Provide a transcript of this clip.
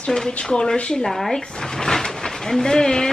Her which color she likes. And then,